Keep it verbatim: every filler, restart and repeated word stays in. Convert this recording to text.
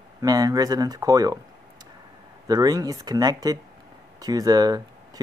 Main resonant coil. The ring is connected to the